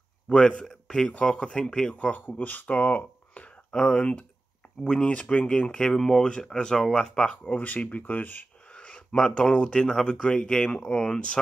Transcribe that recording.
With Peter Clark, I think Peter Clark will start. And we need to bring in Kieron Morris as our left back, obviously, because McDonald didn't have a great game on